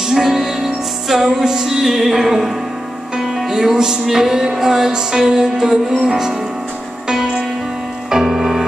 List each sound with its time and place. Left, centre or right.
0.0 s music: centre